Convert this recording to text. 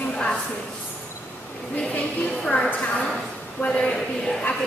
And classmates. We thank you for our talent, whether it be academic.